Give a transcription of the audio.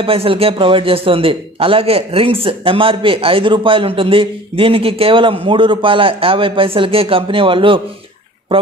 పైసలకే provide చేస్తుంది. అలాగే rings MRP 5 రూపాయలు ఉంటుంది. దీనికి కేవలం 3 రూపాయల 50 పైసలకే కంపెనీ వాళ్ళు.